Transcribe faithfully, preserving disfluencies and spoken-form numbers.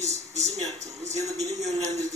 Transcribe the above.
Biz, bizim yaptığımız ya da benim yönlendirdiğim.